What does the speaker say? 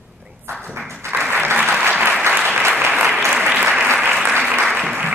Thanks.